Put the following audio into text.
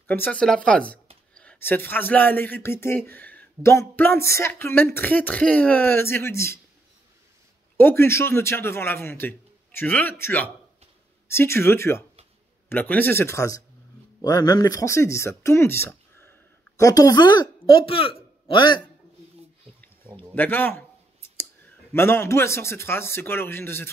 Comme ça, c'est la phrase. Cette phrase-là, elle est répétée dans plein de cercles, même très, très érudits. Aucune chose ne tient devant la volonté. Tu veux, tu as. Si tu veux, tu as. Vous la connaissez, cette phrase? Ouais, même les Français disent ça. Tout le monde dit ça. Quand on veut, on peut. Ouais. D'accord? Maintenant, d'où elle sort cette phrase? C'est quoi l'origine de cette